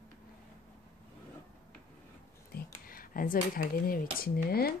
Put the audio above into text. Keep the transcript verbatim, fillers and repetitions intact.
네, 안섭이 달리는 위치는